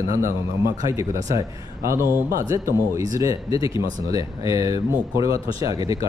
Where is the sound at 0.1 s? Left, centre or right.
Right.